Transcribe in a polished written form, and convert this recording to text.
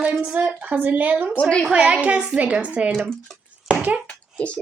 Hazırlayalım. Orada Sonra koyarken size gösterelim. Okey?